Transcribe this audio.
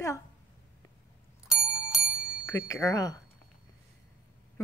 Bell. Good girl.